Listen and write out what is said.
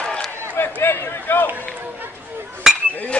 Quick, here we go.